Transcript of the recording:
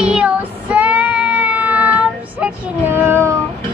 Yourself, second.